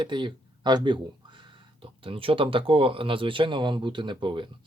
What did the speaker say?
їх аж бігом. Тобто нічого там такого надзвичайного вам бути не повинно.